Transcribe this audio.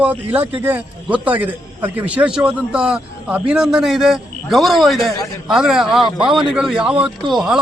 ಇಲಾಖೆಗೆ ಗೊತ್ತಾಗಿದೆ. ಅದಕ್ಕೆ ವಿಶೇಷವಾದಂತಹ ಅಭಿನಂದನೆ ಇದೆ, ಗೌರವ ಇದೆ. ಆದರೆ ಆ ಭಾವನೆಗಳು ಯಾವತ್ತೂ ಹಾಳ.